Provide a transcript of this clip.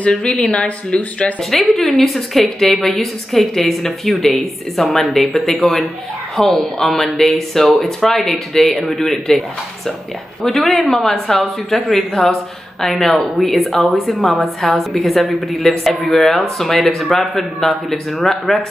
It's a really nice loose dress. Today we're doing Yusuf's cake day, but Yusuf's cake day is in a few days. It's on Monday, but they're going home on Monday, so it's Friday today and we're doing it today. So yeah. We're doing it in Mama's house. We've decorated the house. I know, we is always in Mama's house because everybody lives everywhere else. So Maya lives in Bradford, Nafi lives in Wrexham.